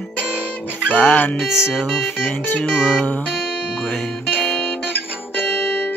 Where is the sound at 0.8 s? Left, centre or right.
Left.